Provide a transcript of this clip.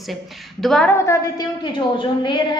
से। दोबारा बता देती हूँ कि जो ओजोन लेयर है।